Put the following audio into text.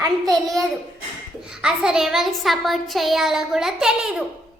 అని తెలియదు. అసలు ఎవరికి సపోర్ట్ చేయాలో కూడా తెలియదు.